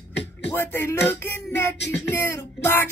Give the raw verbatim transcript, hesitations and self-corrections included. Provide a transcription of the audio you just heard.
What they looking at, you little box?